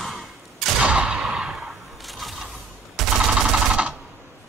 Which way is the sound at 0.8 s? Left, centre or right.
Centre.